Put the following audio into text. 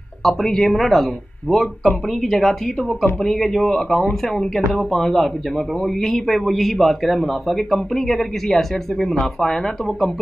अपनी जेब में ना डालूँ, वो कंपनी की जगह थी तो वो कंपनी के जो अकाउंट्स हैं उनके अंदर वो 5,000 रुपये जमा करूँ। यहीं पे वो यही बात करें मुनाफा कि कंपनी के अगर किसी एसेट से कोई मुनाफा आया ना तो वो कंपनी।